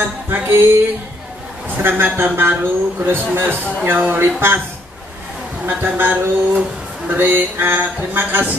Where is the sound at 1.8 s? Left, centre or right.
Right.